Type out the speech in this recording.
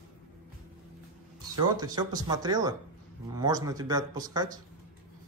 Все, ты все посмотрела? Можно тебя отпускать?